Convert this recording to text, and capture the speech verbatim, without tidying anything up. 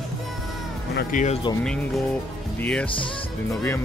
Bueno, aquí es domingo diez de noviembre.